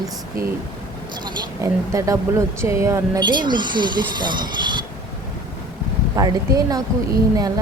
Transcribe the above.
బిల్స్కి ఎంత డబ్బులు వచ్చాయో అన్నది మీకు చూపిస్తాను. పడితే నాకు ఈ నెల.